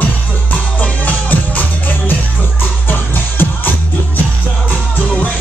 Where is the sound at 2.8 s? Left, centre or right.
Left.